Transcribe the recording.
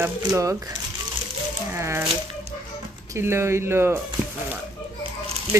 Blog. আর কিলা অইলো।